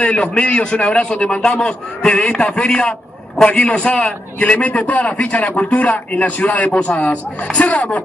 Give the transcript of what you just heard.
De los medios, un abrazo te mandamos desde esta feria. Joaquín Lozada, que le mete toda la ficha a la cultura en la ciudad de Posadas. Cerramos.